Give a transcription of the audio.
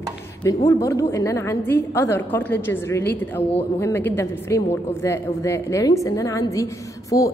بنقول برضو ان أنا عندي other cartilages related أو مهمة جدا في ال framework of the larynx، ان أنا عندي فوق.